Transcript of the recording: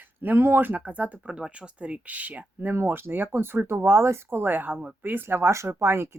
Не можна казати про 26 рік ще. Не можна. Я консультувалась з колегами після вашої паніки.